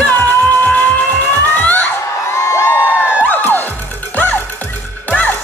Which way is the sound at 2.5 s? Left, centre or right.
Left.